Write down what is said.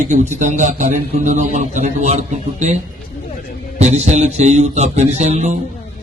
ఉచితంగా కరెంటు ఉండనో మనం కరెంటు వాడుకుంటుంటే పెన్షన్లు, చేయూత పెన్షన్లు.